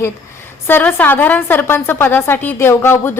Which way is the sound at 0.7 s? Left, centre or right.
Left.